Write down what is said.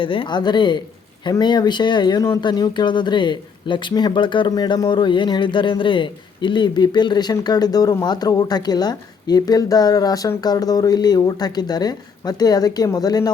ಇದೆ. ಆದರೆ ಹೆಮ್ಮೆಯ ವಿಷಯ ಏನು ಅಂತ ನೀವು ಕೇಳೋದಾದರೆ, ಲಕ್ಷ್ಮೀ ಹೆಬ್ಬಾಳ್ಕರ್ ಮೇಡಮ್ ಅವರು ಏನು ಹೇಳಿದ್ದಾರೆ ಅಂದರೆ, ಇಲ್ಲಿ BPL ration card ಇದ್ದವರು ಮಾತ್ರ ಓಟ್ ಹಾಕಿಲ್ಲ, APL ration ಕಾರ್ಡ್ದವರು ಇಲ್ಲಿ ಓಟ್ ಹಾಕಿದ್ದಾರೆ. ಮತ್ತು ಅದಕ್ಕೆ ಮೊದಲಿನ.